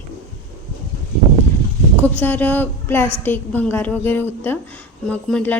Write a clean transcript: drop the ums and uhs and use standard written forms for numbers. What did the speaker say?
खूप सारं प्लॅस्टिक भंगार वगैरे होतं. मग म्हटलं.